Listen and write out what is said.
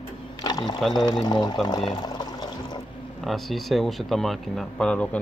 Y carne de limón también. Así se usa esta máquina para lo que